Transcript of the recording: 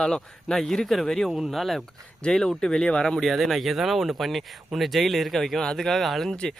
நான் இருக்கிற வரையும் உன்னால் ஜெயிலை விட்டு வெளியே வர முடியாது. நான் எதனா ஒன்று பண்ணி உன்னை ஜெயிலில் இருக்க வைக்கணும். அதுக்காக அலைஞ்சு.